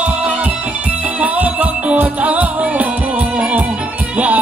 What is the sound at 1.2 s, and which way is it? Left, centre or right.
Music, right.